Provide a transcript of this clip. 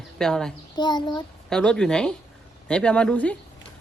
ไปเอาอะไร เปียรถ ไปเอารถอยู่ไหน ไหนไปเอามาดูสิ